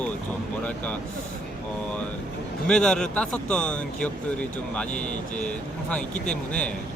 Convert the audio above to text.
좀 뭐랄까 금메달을 땄었던 기억들이 좀 많이 이제 항상 있기 때문에.